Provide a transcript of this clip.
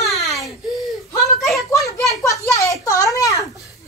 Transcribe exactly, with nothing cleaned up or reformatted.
हम कहे कोन बेन कोकिया है तोर में।